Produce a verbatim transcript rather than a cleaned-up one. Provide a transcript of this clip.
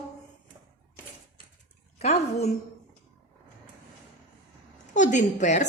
Кавун. Один персик.